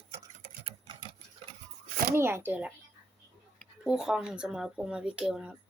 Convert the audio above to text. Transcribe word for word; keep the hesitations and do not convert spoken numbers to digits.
แล้วนี่ไงเจอแล้ว ผู้ครองแห่งสมรภูมิอาบิเกลนะครับ